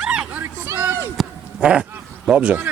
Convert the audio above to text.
Dobrze.